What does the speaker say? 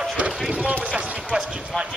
People always ask me questions like,